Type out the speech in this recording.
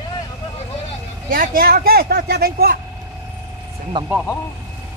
行行，OK，到这边挂。成淡薄好。